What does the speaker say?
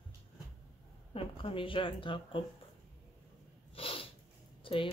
قميجه عندها قب حتى هي.